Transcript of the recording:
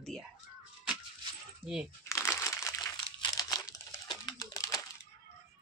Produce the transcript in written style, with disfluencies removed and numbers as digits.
दिया है ये।